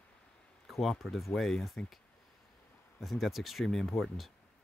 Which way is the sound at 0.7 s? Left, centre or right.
Centre.